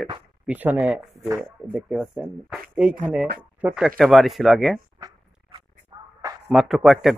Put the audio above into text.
পিছনে যে দেখতে পাচ্ছেন, এইখানে ছোট্ট একটা বাড়ি ছিল আগে, মাত্র কয়েকটা।